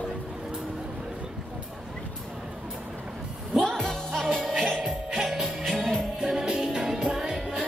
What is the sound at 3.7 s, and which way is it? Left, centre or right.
Music, centre.